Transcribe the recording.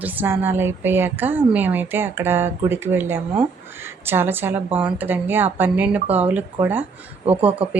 స్నానాలు అయిపోయాక మేమైతే అక్కడ గుడికి వెళ్ళాము. చాలా చాలా బాగుంటుందండి. ఆ 12 బావులకు కూడా ఒక్కొక్క.